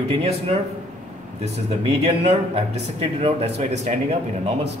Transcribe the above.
Cutaneous nerve. This is the median nerve. I have dissected it out. That's why it is standing up. In a normal